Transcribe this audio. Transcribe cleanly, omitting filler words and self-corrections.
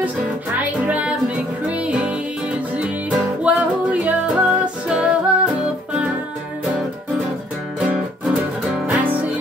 How you drive me crazy. Whoa, you're so fine. I see.